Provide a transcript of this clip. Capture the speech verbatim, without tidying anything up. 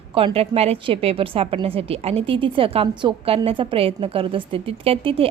Contract मॅरेजचे paper सापडण्यासाठी आणि ती तिचं काम चोख करण्याचा प्रयत्न करत असते. तितक्यात तिथे.